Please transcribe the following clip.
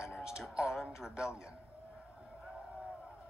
To armed rebellion.